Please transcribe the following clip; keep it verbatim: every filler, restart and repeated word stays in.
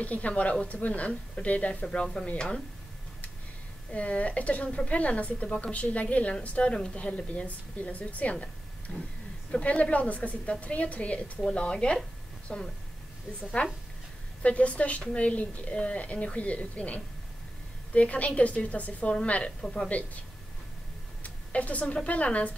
Vilken kan vara återvunnen och det är därför bra för miljön. Eftersom propellerna sitter bakom kylargrillen stör de inte heller bilens, bilens utseende. Propellerbladen ska sitta tre och tre i två lager, som visas här, för att ge störst möjlig eh, energiutvinning. Det kan enkelt slutas i former på fabrik. Eftersom propellrarna är en